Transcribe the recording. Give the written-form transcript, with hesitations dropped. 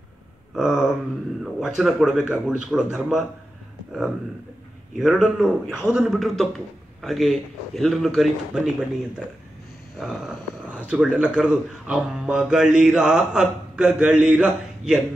ವಚನ ಕೊಡಬೇಕಾಗಿ ಉಳಿಸ್ಕೊಳ್ಳೋ ಧರ್ಮ, ಇವೆರಡನ್ನು ಯಾವುದನ್ನು ಬಿಟ್ಟರೂ ತಪ್ಪು. ಹಾಗೆ ಎಲ್ಲರನ್ನು ಕರೀತು, ಬನ್ನಿ ಬನ್ನಿ ಅಂತ ಹಸುಗಳನ್ನೆಲ್ಲ ಕರೆದು, ಅಮ್ಮಗಳಿರ ಅಕ್ಕಗಳಿರ.